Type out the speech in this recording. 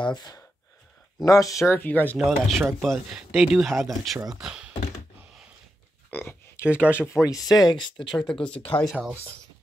Not sure if you guys know that truck, but they do have that truck. Here's Guardship 46, the truck that goes to Kai's house.